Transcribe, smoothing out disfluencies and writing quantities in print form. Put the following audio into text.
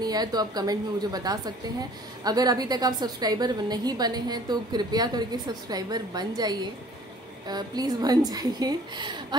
है तो आप कमेंट में मुझे बता सकते हैं। अगर अभी तक आप सब्सक्राइबर नहीं बने हैं तो कृपया करके सब्सक्राइबर बन जाइए, प्लीज़ बन जाइए।